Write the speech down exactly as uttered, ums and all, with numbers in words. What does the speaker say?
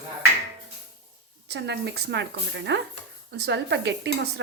ಚೆನ್ನಾಗಿ ಮಿಕ್ಸ್ ಮಾಡ್ಕೊಂಬಿಡೋಣ. ಒಂದು ಸ್ವಲ್ಪ ಗಟ್ಟಿ ಮೊಸರು.